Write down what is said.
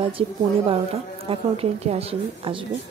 বাজে 11:45, এখনও ট্রেনটি আসেনি, আসবে।